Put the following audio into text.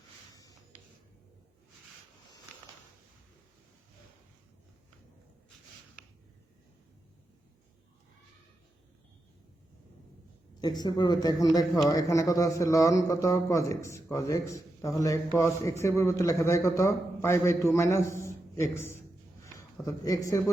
X এর পরিবর্তে এখন দেখো এখানে কত আছে? লন কত? Cos x, cos x. তাহলে কস এক্স এর পরিবর্তে লেখা যায় কত? Pi by two minus x. অর্থাৎ এক্স এর।